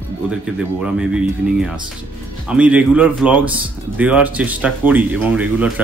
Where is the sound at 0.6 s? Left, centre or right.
Centre.